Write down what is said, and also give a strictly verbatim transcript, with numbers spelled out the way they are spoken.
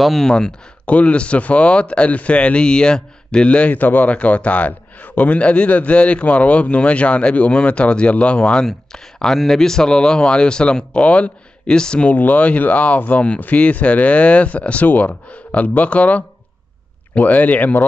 يتضمن كل الصفات الفعلية لله تبارك وتعالى. ومن أدلة ذلك ما رواه ابن ماجه عن أبي أمامة رضي الله عنه عن النبي صلى الله عليه وسلم قال: اسم الله الأعظم في ثلاث سور، البقرة وآل عمران.